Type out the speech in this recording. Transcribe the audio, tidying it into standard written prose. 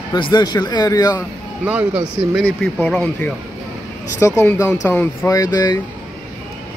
Residential area. Now you can see many people around here. Stockholm downtown Friday.